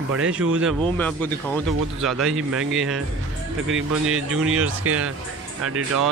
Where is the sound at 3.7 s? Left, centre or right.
Right.